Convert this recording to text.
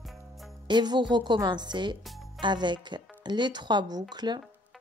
Et vous recommencez avec les 3 boucles.